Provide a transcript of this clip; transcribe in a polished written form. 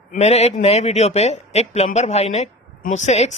मेरे एक नए वीडियो पे एक प्लम्बर भाई ने मुझसे एक